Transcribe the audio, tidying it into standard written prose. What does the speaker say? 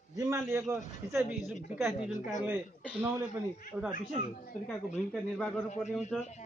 जिम्मा लिएको सिँचाइ विकास डिभिजन कार्यालय चुनावले पनि एउटा विशेष तरिकाको भूमिका निर्वाह गर्नुपर्ने हुन्छ।